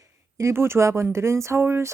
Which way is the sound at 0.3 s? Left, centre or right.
Right.